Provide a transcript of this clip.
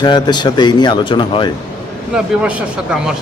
হায়াতের সাথে এই নিয়ে আলোচনা হয়? না, বিপাশার সাথে আমার।